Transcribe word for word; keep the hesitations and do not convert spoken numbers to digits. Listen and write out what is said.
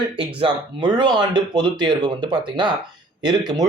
Exam, முழு ஆண்டு பொது தேர்வு வந்து பார்த்தீங்கன்னா இருக்கு. முழு.